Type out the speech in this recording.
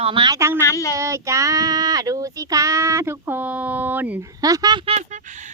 น่อไม้ทั้งนั้นเลยจ้า ดูสิคะทุกคน